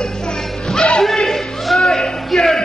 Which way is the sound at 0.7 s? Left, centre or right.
Centre.